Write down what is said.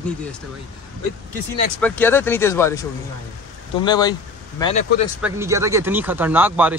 इतनी तेज़ थे भाई, किसी ने एक्सपेक्ट किया था इतनी तेज़ बारिश होगी? तुमने भाई? मैंने खुद एक्सपेक्ट नहीं किया था कि इतनी खतरनाक बारिश।